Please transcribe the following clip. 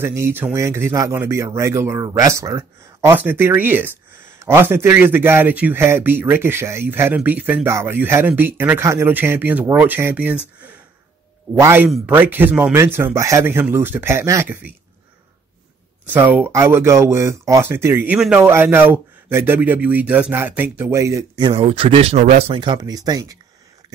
Need to win because he's not going to be a regular wrestler. Austin Theory is. Austin Theory is the guy that you've had beat Ricochet. You've had him beat Finn Balor. You had him beat Intercontinental Champions, World Champions. Why break his momentum by having him lose to Pat McAfee? So I would go with Austin Theory, even though I know that WWE does not think the way that, you know, traditional wrestling companies think.